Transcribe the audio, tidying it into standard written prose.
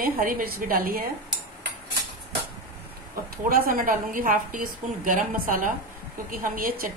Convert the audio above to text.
हरी मिर्च भी डाली है और थोड़ा सा मैं डालूंगी हाफ टी स्पून गरम मसाला, क्योंकि हम ये